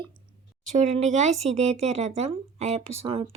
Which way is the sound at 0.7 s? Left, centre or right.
Right.